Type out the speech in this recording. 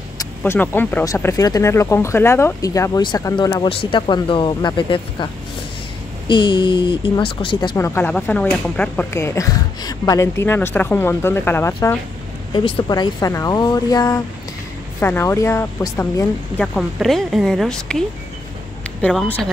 Pues no compro, o sea, prefiero tenerlo congelado y ya voy sacando la bolsita cuando me apetezca. Y más cositas. Bueno, calabaza no voy a comprar porque Valentina nos trajo un montón de calabaza. He visto por ahí zanahoria. Zanahoria pues también ya compré en Eroski. Pero vamos a ver.